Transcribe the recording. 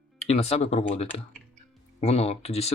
І на себе проводите. Воно тоді